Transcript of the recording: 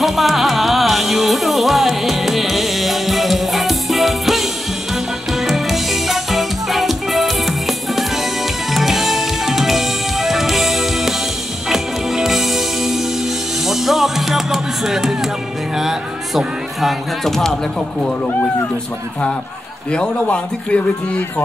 เข้ามา อยู่ด้วย หมดรอบนะครับรอบพิเศษนะครับนะฮะส่งทางท่านเจ้าภาพและครอบครัวลงเวทีโดยสวัสดิภาพเดี๋ยวระหว่างที่เคลียร์เวทีขอ